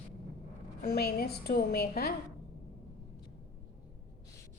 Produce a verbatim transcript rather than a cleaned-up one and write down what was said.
one minus two omega.